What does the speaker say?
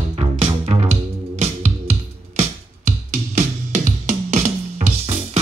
(no speech)